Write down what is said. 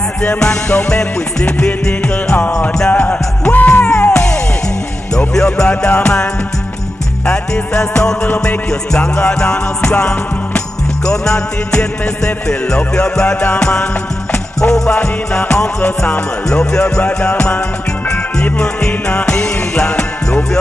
The man come back with the political order. Way! Love your brother man. And this a sound will make you stronger than a strong. Come not teach it me say love your brother man. Over in a Uncle Sam, love your brother man. Even in a England, love your